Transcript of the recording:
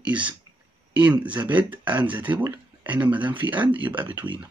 Is in the bed and the table. هنا ما دام في and يبقى between.